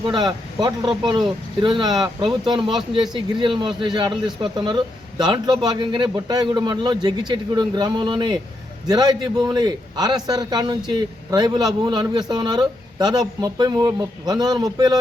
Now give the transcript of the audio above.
కూడా కోట్ల రూపాయలు ఈ రోజున ప్రభుత్వాన్ని మోసం చేసి గిరిజనులు మోసం చేసి ఆర్డర్లు తీసుకొస్తున్నారు. దాంట్లో భాగంగానే బుట్టాయిగూడెం మండలం జగ్గిచెట్టిగూడెం గ్రామంలోని జిరాయితీ భూములు ఆర్ఎస్ఆర్ కాడ నుంచి ట్రైబుల్ ఆ భూములు అనుభవిస్తూ ఉన్నారు. దాదాపు 1930లో.